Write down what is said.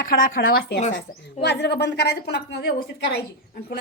खडा खडा वाजते असं असं वाजलं का बंद करायचं, पुन्हा पुन्हा व्यवस्थित करायची आणि पुन्हा.